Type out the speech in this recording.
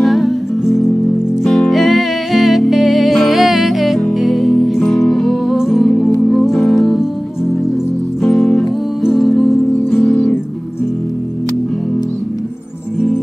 (no speech)